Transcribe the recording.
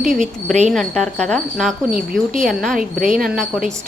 Beauty with brain అంటారు కదా, నాకు నీ బ్యూటీ అన్నా నీ బ్రెయిన్ అన్నా కూడా ఇష్టం.